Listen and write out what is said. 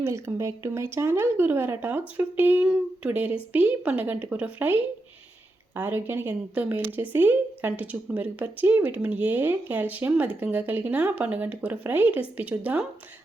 Welcome back to my channel Guruvara talks 15. Today recipe పొన్నగంటి కూర fry. ఆరోగ్యానికి ఎంతో మేలు చేసి కంటి చూపును మెరుగుపరిచి vitamin A, calcium అధికంగా కలిగిన పొన్నగంటి కూర ఫ్రై రెసిపీ చూద్దాం.